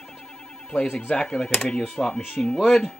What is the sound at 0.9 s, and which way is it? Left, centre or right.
Speech, left.